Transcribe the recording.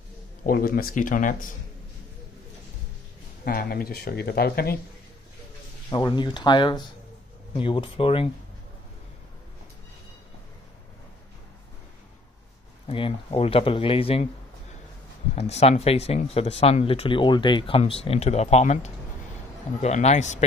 All with mosquito nets. And let me just show you the balcony. All new tiles, new wood flooring. Again, all double glazing and sun facing, so the sun literally all day comes into the apartment. And we've got a nice space.